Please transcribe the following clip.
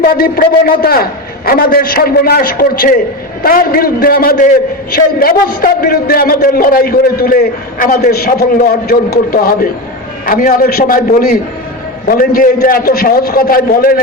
প্রবণতা আমাদের সর্বনাশ করছে, তার বিরুদ্ধে আমাদের, সেই ব্যবস্থার বিরুদ্ধে আমাদের লড়াই করে তুলে আমাদের সাফল্য অর্জন করতে হবে। আমি অনেক সময় বলি, বলেন যে এই যে এত সহজ কথায় বলেন।